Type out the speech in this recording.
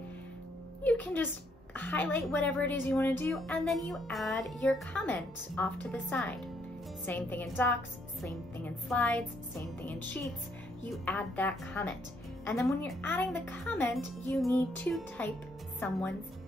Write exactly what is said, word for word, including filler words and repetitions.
You can just highlight whatever it is you wanna do, and then you add your comment off to the side. Same thing in Docs, same thing in Slides, same thing in Sheets. You add that comment. And then when you're adding the comment, you need to type someone's